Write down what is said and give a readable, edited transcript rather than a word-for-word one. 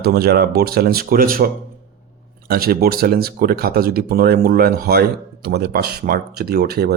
তোমরা যারা board challenge করেছো, সেই বোর্ড চ্যালেঞ্জ করে খাতা যদি পুনরায় মূল্যায়ন হয়, তোমাদের পাস মার্ক যদি ওঠে বা